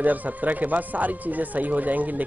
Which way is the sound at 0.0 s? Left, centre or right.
Right.